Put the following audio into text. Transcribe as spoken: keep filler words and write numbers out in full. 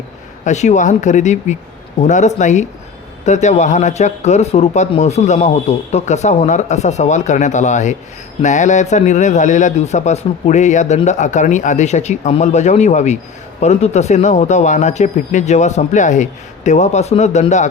अशी वाहन खरेदी विक होणारच नाही, तर त्या वाहनाच्या कर स्वरूपात महसूल जमा होतो, तो कसा होणार असा सवाल करण्यात आला आहे. न्यायालयाचा निर्णय झालेल्या दिवसापासून पुढे या दंड आकारणी आदेशाची अंमलबजावणी व्हावी, परंतु तसे न होता वाहनाचे फिटनेस जेव्हा संपले आहे तेव्हापासूनच दंड.